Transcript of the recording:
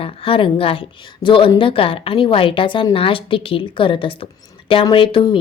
हा रंग आहे, जो अंधकार आणि वाईटाचा नाश देखील करत असतो. त्यामुळे तुम्ही.